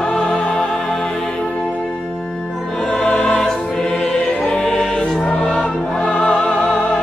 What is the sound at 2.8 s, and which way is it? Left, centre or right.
Music, centre.